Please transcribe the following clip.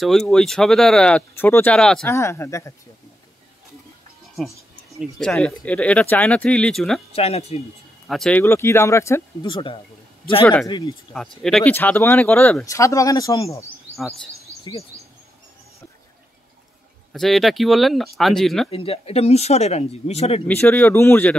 ওই সবেদার ছোট চারা আছে। হ্যাঁ হ্যাঁ, দেখাচ্ছি আপনাকে। এটা চায়না 3 লিচু না? চায়না 3 লিচু। আচ্ছা, এগুলো কি দাম রাখছেন? 200 টাকা করে। 200 টাকা। লিচুটা। আচ্ছা, এটা কি ছাদ বাগানে করা যাবে? ছাদ বাগানে সম্ভব। আচ্ছা, ঠিক আছে। আচ্ছা, এটা কি বললেন, আঞ্জির না? এটা মিশরের আঞ্জির, মিশরের মিশরীয় ডুমুর যেটা।